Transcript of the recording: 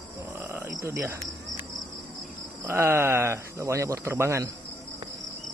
Wah, itu dia. Wah, sudah banyak berterbangan.